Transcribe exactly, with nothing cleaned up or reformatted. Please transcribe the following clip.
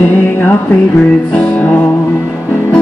Sing our favorite song.